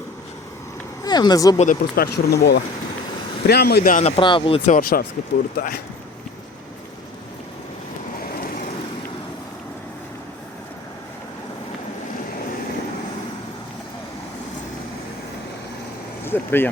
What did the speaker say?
І внизу буде проспект Чорновола. Прямо йде, а направо вулиця Варшавська повертає. Це приємно.